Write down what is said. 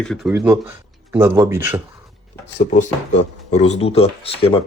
Відповідно, на два більше. Це просто така роздута схема.